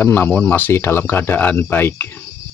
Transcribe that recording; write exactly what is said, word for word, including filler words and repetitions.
Namun masih dalam keadaan baik.